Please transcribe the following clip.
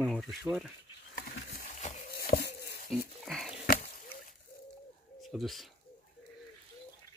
Mai ușoară. S-a dus.